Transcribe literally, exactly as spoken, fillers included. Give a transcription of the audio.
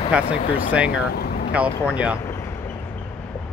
Passing through Sanger, California.